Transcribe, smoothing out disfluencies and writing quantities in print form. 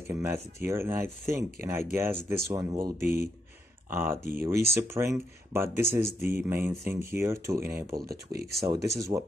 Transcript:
Method here, and I think and I guess this one will be the respring, but this is the main thing here to enable the tweak. So this is what